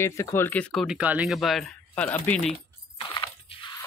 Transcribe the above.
से खोल के इसको निकालेंगे बाहर, पर अभी नहीं।